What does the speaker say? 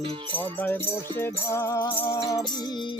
সদাই বসে ভাবি।